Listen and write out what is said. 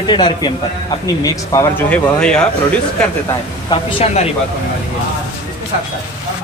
Rated RPM पर अपनी max power जो है वह यह प्रोड्यूस कर देता है। काफ़ी शानदार बात होने वाली है। इसके साथ साथ।